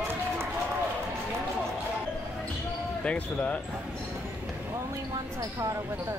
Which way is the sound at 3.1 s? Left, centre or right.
Centre.